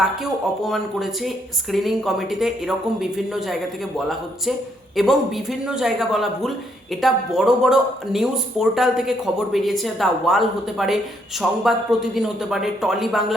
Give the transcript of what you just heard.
তাকেও অপমান করেছে স্ক্রিনিং কমিটিতে, এরকম বিভিন্ন জায়গা থেকে বলা হচ্ছে। এবং বিভিন্ন জায়গা বলা ভুল, এটা বড় বড় নিউজ পোর্টাল থেকে খবর বেরিয়েছে। দ্য ওয়াল হতে পারে, সংবাদ প্রতিদিন হতে পারে, টলি বাংলা।